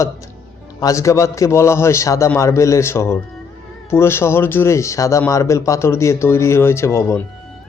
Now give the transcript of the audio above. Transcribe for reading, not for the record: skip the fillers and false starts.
আশগাবাতকে বলা হয় সাদা মার্বেলের শহর। পুরো শহর জুড়েই সাদা মার্বেল পাথর দিয়ে তৈরি হয়েছে ভবন।